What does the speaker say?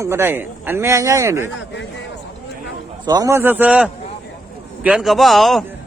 ก็ได้ อันแม่ใหญ่นี่ 20,000 เซอๆ เกินก็บ่เอา